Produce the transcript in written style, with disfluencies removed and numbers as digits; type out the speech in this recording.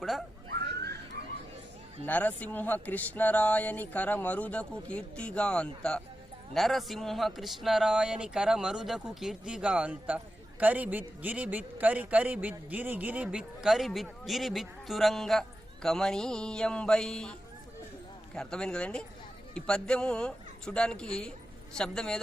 కూడా నరసింహ కృష్ణరాయని కరమరుదకు కీర్తిగాంత, నరసింహ కృష్ణరాయని కరమరుదకు కీర్తిగాంత, కరిబిత్ గిరిబిత్ కరి కరిబిత్ గిరి గిరిబిత్ కరిబిత్ గిరిబిత్తురంగ కమనీయంబై. అర్థమైంది కదండి. ఈ పద్యము చూడడానికి శబ్దం ఏదో.